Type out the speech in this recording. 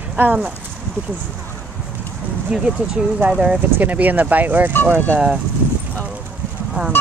Because you get to choose either if it's going to be in the bite work or the. Oh.